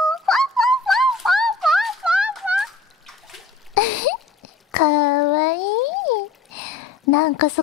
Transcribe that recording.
かわいい。なんかそ